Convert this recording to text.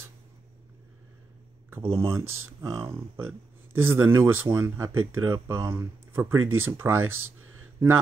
Couple of months, but this is the newest one. I picked it up for a pretty decent price. Not